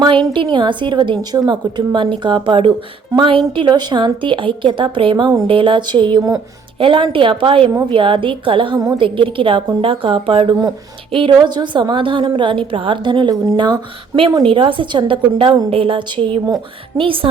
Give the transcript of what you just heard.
మా ఇంటిని ఆశీర్వదించు, మా కుటుంబాన్ని కాపాడు. మా ఇంటిలో శాంతి, ఐక్యత, ప్రేమ ఉండేలా చేయుము. ఎలాంటి అపాయము, వ్యాధి, కలహము దగ్గరికి రాకుండా కాపాడుము. ఈరోజు సమాధానం రాని ప్రార్థనలు ఉన్నా మేము నిరాశ చెందకుండా ఉండేలా చేయుము. నీ.